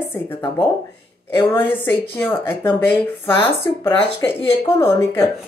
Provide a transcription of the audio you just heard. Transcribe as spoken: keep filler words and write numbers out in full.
Receita, tá bom? É uma receitinha é também fácil, prática e econômica.